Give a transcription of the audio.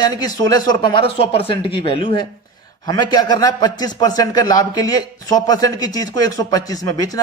यानी कि 1600 रुपये हमारा 100% की वैल्यू है। हमें क्या करना है, 25% के लाभ के लिए 100% की चीज को 125 में बेचना।